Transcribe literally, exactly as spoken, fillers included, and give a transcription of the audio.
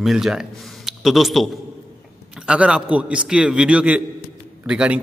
मिल जाए। तो दोस्तों अगर आपको इसके वीडियो के रिगार्डिंग।